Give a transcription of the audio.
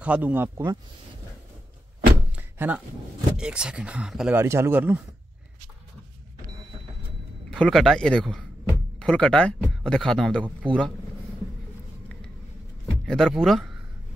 दिखा दूंगा आपको मैं, है ना। एक सेकंड, हाँ पहले गाड़ी चालू कर लूँ। फुल कटा है, ये देखो फुल कटा है, और दिखाता हूँ आप देखो पूरा इधर पूरा।